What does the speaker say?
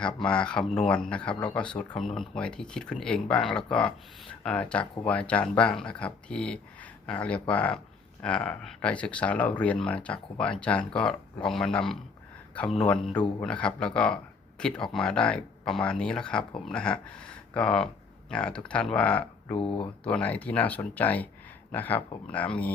ครับมาคำนวณนะครับ แล้วก็สูตรคำนวณหวยที่คิดขึ้นเองบ้าง แล้วก็ จากครูบาอาจารย์บ้างนะครับ ที่ เรียกว่า ได้ศึกษาเราเรียนมาจากครูบาอาจารย์ก็ลองมานำ คำนวณดูนะครับ แล้วก็คิดออกมาได้ประมาณนี้แล้วครับผมนะฮะ ก็ ทุกท่านว่าดูตัวไหนที่น่าสนใจนะครับผมนะมี